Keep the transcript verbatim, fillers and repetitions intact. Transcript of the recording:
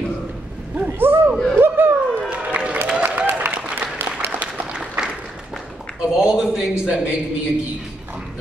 Of all the things that make me a geek,